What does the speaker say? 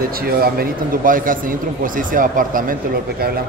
Deci am venit în Dubai ca să intru în posesia apartamentelor pe care le-am